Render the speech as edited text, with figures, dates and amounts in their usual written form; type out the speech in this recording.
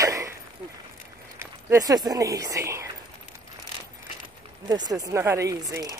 This isn't easy. This is not easy.